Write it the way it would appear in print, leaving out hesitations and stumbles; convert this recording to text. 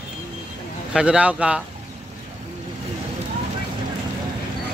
खजुराहो का।